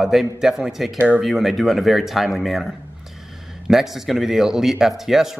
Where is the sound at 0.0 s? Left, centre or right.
Centre.